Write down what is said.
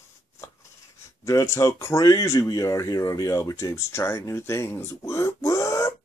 That's how crazy we are here on the Albie Tapes, trying new things. Whoop, whoop.